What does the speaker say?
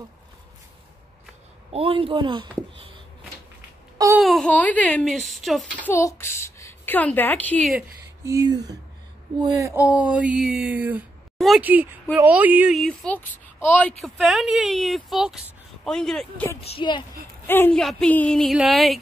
I'm gonna... Oh, hi there, Mr. Fox. Come back here. You... Where are you? Crikey, where are you, you fox? I found you, you fox. I'm gonna get you and your beanie leg.